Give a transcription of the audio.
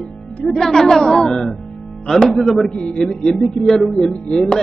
ధృతము. అనుధృతమునికి ఎన్ని క్రియలు,